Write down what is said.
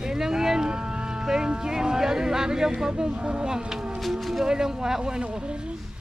Elōñ iien rein jeiū im jatū raar jab kabuñ būruōm ilo elōñ wāween ko.